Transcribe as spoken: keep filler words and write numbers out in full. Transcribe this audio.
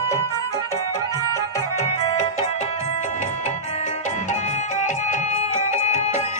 (no speech)